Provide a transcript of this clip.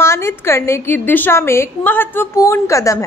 सम्मानित करने की दिशा में एक महत्वपूर्ण कदम है।